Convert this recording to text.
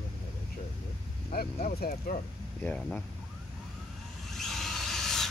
Running that little truck, bro. That was half throttle. Yeah, I know.